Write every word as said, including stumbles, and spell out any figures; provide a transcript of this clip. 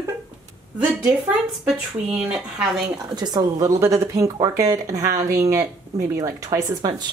The difference between having just a little bit of the Pink Orchid and having it maybe like twice as much.